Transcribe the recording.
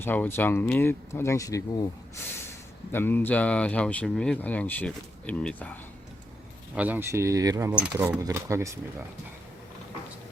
샤워장 및 화장실이고 남자 샤워실 및 화장실입니다. 화장실을 한번 들어가 보도록 하겠습니다.